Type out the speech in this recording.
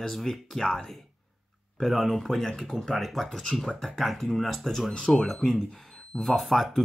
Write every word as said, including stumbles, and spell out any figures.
Svecchiare, però non puoi neanche comprare quattro cinque attaccanti in una stagione sola, quindi va fatto.